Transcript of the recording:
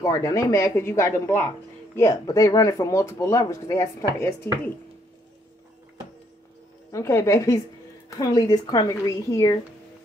Guard down. They mad because you got them blocked. Yeah, but they running from multiple lovers because they have some type of STD. Okay, babies. I'm going to leave this karmic read here.